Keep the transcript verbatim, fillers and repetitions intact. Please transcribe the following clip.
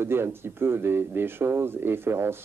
Un petit peu les, les choses et faire en